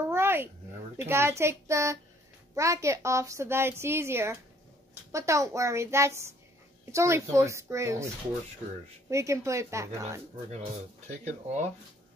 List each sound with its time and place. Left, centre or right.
0.1 s a sound: centre
0.9 s a woman's voice: centre
9.1 s a woman's voice: centre
11.1 s speech: right